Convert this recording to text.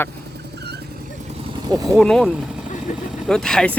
โอ้โหโน่น รถไถ